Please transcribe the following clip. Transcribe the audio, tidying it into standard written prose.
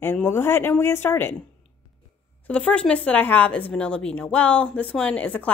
And we'll go ahead and we'll get started. So the first mist that I have is Vanilla Bean Noel. This one is a